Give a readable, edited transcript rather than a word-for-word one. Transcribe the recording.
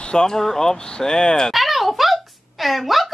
Summer of Sand. Hello, folks, and welcome.